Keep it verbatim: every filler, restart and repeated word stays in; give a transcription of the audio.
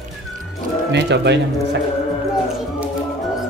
Ini cobain yang sek.